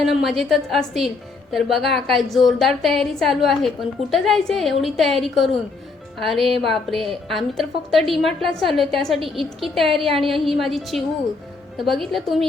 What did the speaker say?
मजेतच असतील. तर बघा काय जोरदार तयारी चालू आहे, पण कुठं जायचं आहे एवढी तयारी करून? अरे बापरे, आम्ही तर फक्त डीमार्टलाच चाललो आहे, त्यासाठी इतकी तयारी. आणि ही माझी चिऊ, तर बघितलं तुम्ही.